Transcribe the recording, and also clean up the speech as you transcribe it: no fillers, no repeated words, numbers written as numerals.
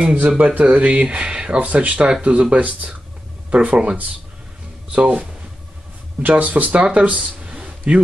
The battery of such type to the best performance. So just for starters, you